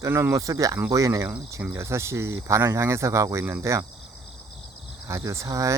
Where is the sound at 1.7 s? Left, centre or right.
Right.